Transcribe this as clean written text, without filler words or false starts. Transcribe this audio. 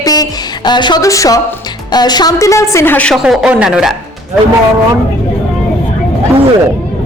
সদস্য শান্তিলাল সিনহা সহ অন্যান্যরা। Moron 2.